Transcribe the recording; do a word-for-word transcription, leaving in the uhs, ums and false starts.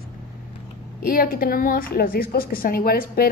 Y aquí tenemos los discos que son iguales, pero